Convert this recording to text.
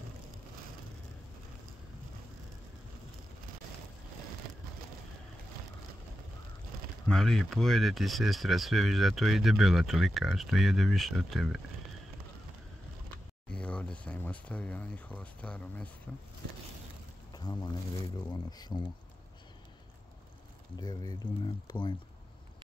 Mali, pojede ti sestra sve, viš, zato je i debela tolika, što jede više od tebe. I ovde sam im ostavio na njihovo staro mesto. Tamo negde idu u onu šumu. Gde li idu, nemam pojma.